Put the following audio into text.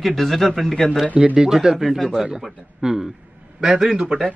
Digital print के अंदर है, ये डिजिटल प्रिंट के ऊपर आ गया। बेहतरीन दुपट्टा है।